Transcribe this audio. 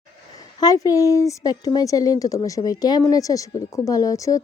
Hi friends, back to my channel. তো তোমরা সবাই কেমন আছো? আশা করি খুব ভালো আছো।